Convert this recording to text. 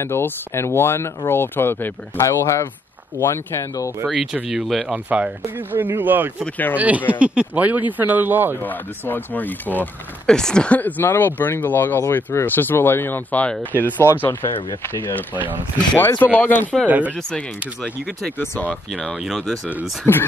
Candles and one roll of toilet paper. I will have one candle for each of you lit on fire. Looking for a new log for the camera on the van. Why are you looking for another log? No, this log's more equal. It's not about burning the log all the way through. It's just about lighting it on fire. Okay, this log's unfair. We have to take it out of play, honestly. Why is the log unfair? I was just thinking, because you could take this off, you know what this is.